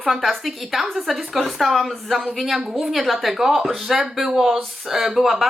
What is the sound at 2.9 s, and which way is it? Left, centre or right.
Speech, centre.